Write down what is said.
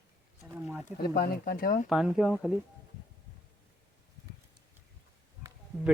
खाली पाणी पाणी ठेवा. पान ठेवा खाली.